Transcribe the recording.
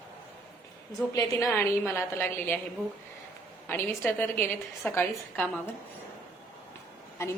झोपले तिनं आणि मला आता लागलेली आहे भूक. आणि मिस्टर तर गेलेत सकाळीच कामावर. आणि